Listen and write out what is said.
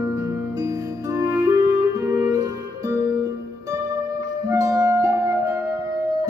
(no speech)